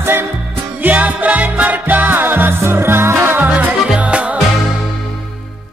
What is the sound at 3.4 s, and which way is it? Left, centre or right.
Music, right.